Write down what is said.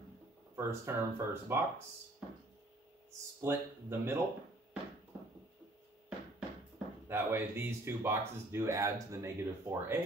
First term, first box. Split the middle. That way these two boxes do add to the negative 4a.